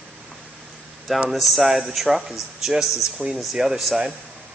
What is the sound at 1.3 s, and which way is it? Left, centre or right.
A man's voice, centre.